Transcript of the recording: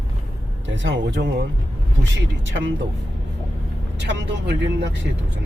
대상 5종은 부시리, 참돔 흘림 낚시에 도전.